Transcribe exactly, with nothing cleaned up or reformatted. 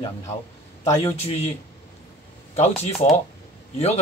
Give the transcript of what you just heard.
人口。但係要注意九紫火，如果佢。